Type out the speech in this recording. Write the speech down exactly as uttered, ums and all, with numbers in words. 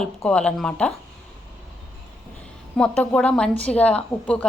కలుపుకోవాలన్నమాట. మొత్తం కూడా మంచిగా ఉప్పు.